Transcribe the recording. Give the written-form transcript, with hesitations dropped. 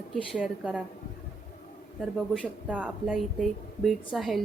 नक्की शेअर करा. तर बघू शकता, आपला इथे बीटचा हेल्दी.